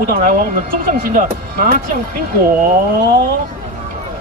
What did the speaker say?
动来玩我们中上型的麻将宾果。